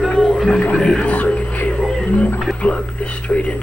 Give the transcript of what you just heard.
Main circuit cable plugged straight into.